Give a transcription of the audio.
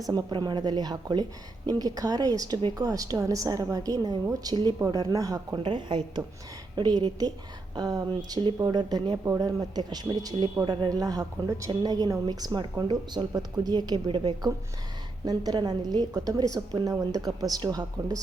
ಸಮ ಪ್ರಮಾಣದಲ್ಲಿ ಹಾಕ್ಕೊಳ್ಳಿ. ನಿಮಗೆ ಖಾರ ಎಷ್ಟು ಬೇಕೋ ಅಷ್ಟು ಅನುಸಾರವಾಗಿ ನೀವು ಚಿಲ್ಲಿ ಪೌಡರ್ನ ಹಾಕ್ಕೊಂಡ್ರೆ ಆಯಿತು. ನೋಡಿ, ಈ ರೀತಿ ಚಿಲ್ಲಿ ಪೌಡರ್, ಧನಿಯಾ ಪೌಡರ್ ಮತ್ತು ಕಾಶ್ಮೀರಿ ಚಿಲ್ಲಿ ಪೌಡರೆಲ್ಲ ಹಾಕ್ಕೊಂಡು ಚೆನ್ನಾಗಿ ನಾವು ಮಿಕ್ಸ್ ಮಾಡಿಕೊಂಡು ಸ್ವಲ್ಪ ಹೊತ್ತು ಕುದಿಯೋಕ್ಕೆ ಬಿಡಬೇಕು. ನಂತರ ನಾನಿಲ್ಲಿ ಕೊತ್ತಂಬರಿ ಸೊಪ್ಪನ್ನು 1 ಕಪ್ಪಷ್ಟು ಹಾಕ್ಕೊಂಡು.